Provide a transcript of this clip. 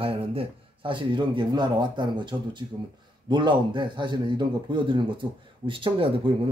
가야 하는데 사실 이런 게 우리나라 왔다는 거 저도 지금 놀라운데 사실은 이런 거 보여드리는 것도 우리 시청자한테 보이는 거는.